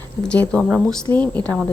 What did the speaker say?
যেহেতু আমরা মুসলিম, এটা আমাদের।